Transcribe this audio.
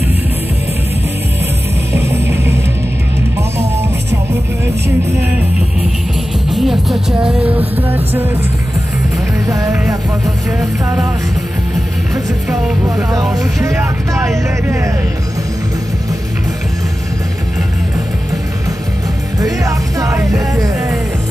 Mamo, chciałbym być inny, nie chcę cię już dręczyć. Widzę, jak bardzo się starasz, by wszystko układało się jak najlepiej. Jak najlepiej.